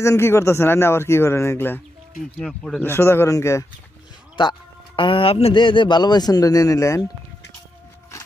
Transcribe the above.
কি করতেছেন আপনি? আবার কি করেন এগুলা সোজা করেন কে? তা আপনি দে দে ভালোবাসেন নিয়ে নিলেন।